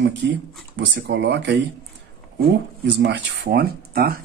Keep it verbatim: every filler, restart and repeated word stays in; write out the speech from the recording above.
Aqui você coloca aí o smartphone, tá?